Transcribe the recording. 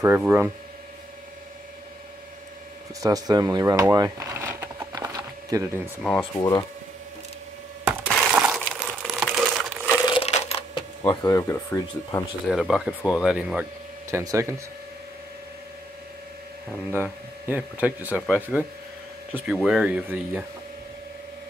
For everyone. If it starts thermally run away, get it in some ice water. Luckily I've got a fridge that punches out a bucket full of that in like 10 seconds. And yeah, protect yourself basically. Just be wary of the